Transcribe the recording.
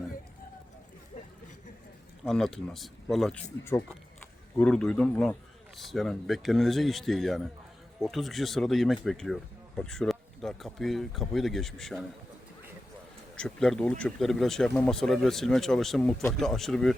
Anlatılmaz. Vallahi çok gurur duydum. Ulan yani beklenilecek iş değil yani. 30 kişi sırada yemek bekliyor. Bak şurada kapıyı da geçmiş yani. Çöpler dolu, çöpleri biraz şey yapma, masaları biraz silmeye çalıştım. Mutfakta aşırı bir